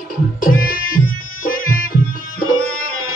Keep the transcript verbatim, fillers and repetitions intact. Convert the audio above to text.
(no speech)